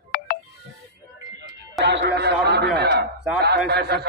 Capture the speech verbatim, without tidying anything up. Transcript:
रुपया, साठ रुपया, साठ, पैंसठ, सत्तर।